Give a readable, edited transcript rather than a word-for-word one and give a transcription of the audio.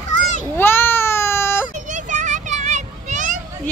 Wow!